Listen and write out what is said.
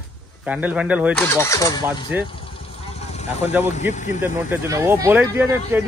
প্যান্ডেল ফ্যান্ডেল হয়েছে, box Fox বাজছে। এখন যাবো গিফট কিনতে নোটের জন্য। ও বলেই দিয়েছে টেডি।